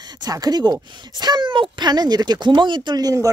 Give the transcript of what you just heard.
자, 그리고 삽목판은 이렇게 구멍이 뚫리는 걸.